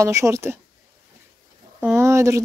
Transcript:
Ну, шорти. Ой, дуже.